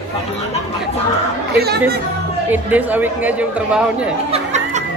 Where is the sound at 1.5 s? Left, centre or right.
Right.